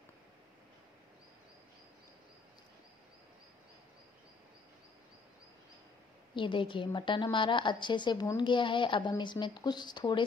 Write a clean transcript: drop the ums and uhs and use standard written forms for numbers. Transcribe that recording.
ये देखिए मटन हमारा अच्छे से भून गया है। अब हम इसमें कुछ थोड़े